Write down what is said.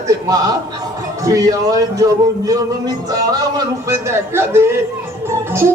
মা, তুই আমায় জগৎ জননী তারা আমার রূপে দেখা দে। ঠিক।